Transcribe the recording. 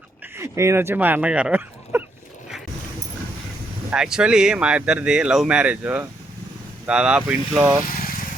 ఈయన వచ్చి మా అన్నగారు. యాక్చువల్లీ మా ఇద్దరిది లవ్ మ్యారేజ్. దాదాపు ఇంట్లో.